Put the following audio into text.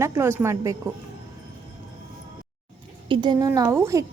Close ಮಾಡಬೇಕು. ಇದನ್ನು ನಾವು.